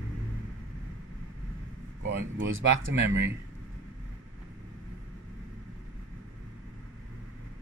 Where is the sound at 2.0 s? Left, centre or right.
Right.